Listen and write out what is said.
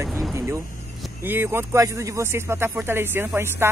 Aqui, entendeu? E eu conto com a ajuda de vocês pra tá fortalecendo, pra gente tá.